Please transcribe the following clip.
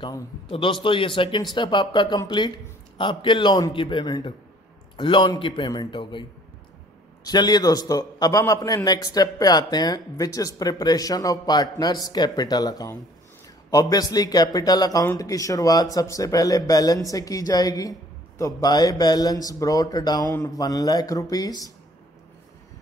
Account. तो दोस्तों ये सेकंड स्टेप आपका कंप्लीट, आपके लोन की पेमेंट हो गई। चलिए दोस्तों अब हम अपने नेक्स्ट स्टेप पे आते हैं, which is preparation of partners capital account. Obviously capital account की शुरुआत सबसे पहले बैलेंस से की जाएगी, तो by balance brought down 1 lakh rupees.